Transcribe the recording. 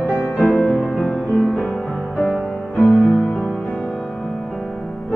(no speech)